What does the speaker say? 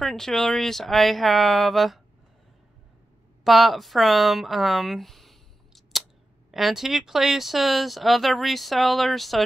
Different jewelries I have bought from antique places, other resellers. So